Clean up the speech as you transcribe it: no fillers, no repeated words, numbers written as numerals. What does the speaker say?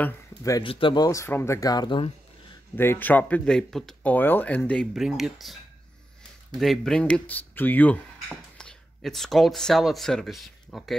Vegetables from the garden. They chop it, they put oil, and they bring it to you. It's called salad service, okay?